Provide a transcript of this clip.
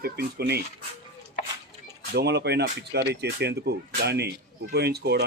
తెప్పించుకొని దోమలపైన పిచికారీ చేసేందుకు దాన్ని ఉపయోగించుకోవడానికి.